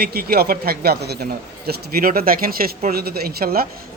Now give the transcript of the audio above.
কি কি অফার থাকবে আপনাদের জন্য, জাস্ট ভিডিওটা দেখেন শেষ পর্যন্ত, তো ইনশাল্লাহ।